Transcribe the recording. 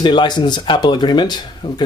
The license Apple agreement, because